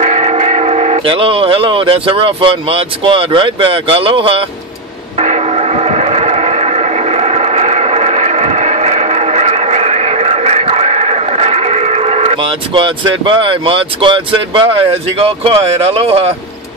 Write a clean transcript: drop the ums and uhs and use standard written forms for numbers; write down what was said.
Hello, hello, that's a rough one. Mod Squad, right back. Aloha. Mod Squad said bye. Mod Squad said bye. As you go quiet. Aloha.